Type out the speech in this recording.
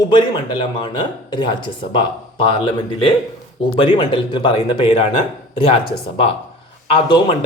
ഉപരിമണ്ഡലമാണ് രാജ്യസഭ. പാർലമെന്റിലെ ഉപരിമണ്ഡലത്തിന് പറയുന്ന പേരാണ് രാജ്യസഭ. അധോമണ്ഡലം.